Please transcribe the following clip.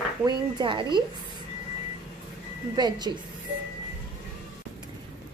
Wing Daddy's Veggies.